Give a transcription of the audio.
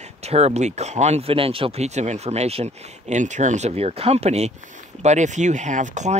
terribly confidential piece of information in terms of your company, but if you have clients,